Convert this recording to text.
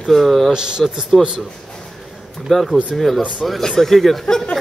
Aš atsistosiu. Dar klausimėlis. Sakykit,